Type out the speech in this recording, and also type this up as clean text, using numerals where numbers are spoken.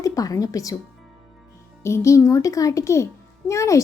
പറഞ്ഞൊപ്പിച്ചു. എങ്കി ഇങ്ങോട്ട് കാട്ടിക്കേ, ഞാൻ.